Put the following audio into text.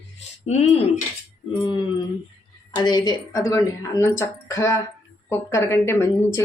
అదైతే అదిగోండి అన్నం చక్కగా కుక్కర్ కంటే మంచిగా.